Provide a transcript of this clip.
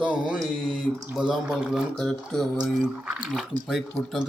ఈ బదాం పలుకులను కరెక్ట్గా మొత్తం పై పొట్టంతా.